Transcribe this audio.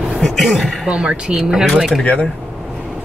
Bowmar team. We have Are we lifting together?